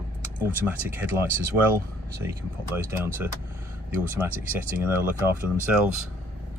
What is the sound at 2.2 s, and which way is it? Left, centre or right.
Speech, centre.